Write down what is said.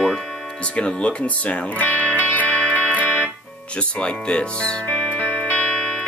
Is going to look and sound just like this.